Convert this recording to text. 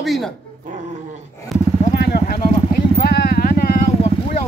بينا. طبعا إحنا رايحين بقى أنا واخويا.